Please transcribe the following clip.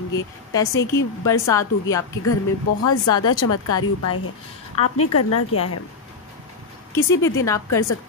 पैसे की बरसात होगी आपके घर में। बहुत ज़्यादा चमत्कारी उपाय है। आपने करना क्या है, किसी भी दिन आप कर सकते।